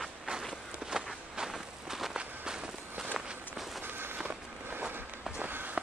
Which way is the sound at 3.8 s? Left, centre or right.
Right.